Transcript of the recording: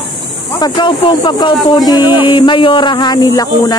Pagkaupo ni Mayora Honey Lacuna.